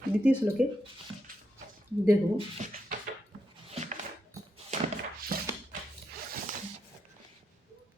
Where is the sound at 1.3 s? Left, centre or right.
Right.